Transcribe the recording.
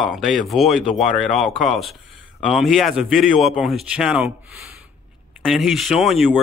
They avoid the water at all costs. He has a video up on his channel, and he's showing you where